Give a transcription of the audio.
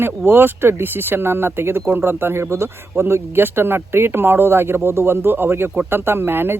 Worst decision ಅನ್ನ ತೆಗೆದುಕೊಂಡ್ರು ಅಂತ ಹೇಳ್ಬೋದು. ಒಂದು ಗೆಸ್ಟ್ ಅನ್ನ ಟ್ರೀಟ್ ಮಾಡೋದಾಗಿರ್ಬೋದು, ಒಂದು ಅವರಿಗೆ ಕೊಟ್ಟಂತ ಮ್ಯಾನೇಜ್.